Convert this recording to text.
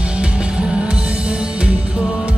เคยเป็นอีกคน